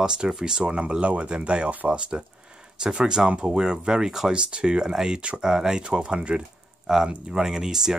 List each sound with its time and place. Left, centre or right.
0.3 s speech: centre